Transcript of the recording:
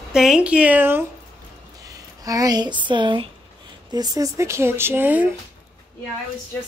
Thank you. All right, so this is the kitchen. Yeah, I was just